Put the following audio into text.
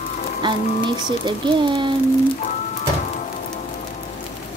And mix it again.